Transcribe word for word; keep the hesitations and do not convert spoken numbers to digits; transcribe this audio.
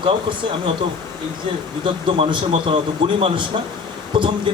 গাও করছে। আমি অত এই যে বিদগ্ধ মানুষের মতো অত গুণী মানুষ না। প্রথম দিন।